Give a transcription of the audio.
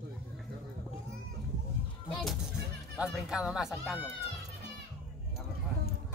Vas brincando más, saltando.